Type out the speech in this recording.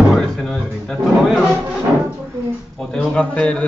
Por el seno de 30. ¿Esto lo veo o no? O tengo que hacer de